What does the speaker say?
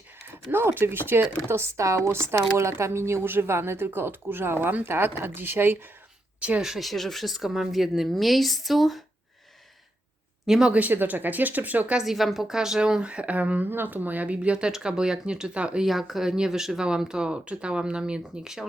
No oczywiście to stało latami nieużywane, tylko odkurzałam, tak? A dzisiaj cieszę się, że wszystko mam w jednym miejscu. Nie mogę się doczekać. Jeszcze przy okazji Wam pokażę, no tu moja biblioteczka, bo jak nie wyszywałam, to czytałam namiętnie książki.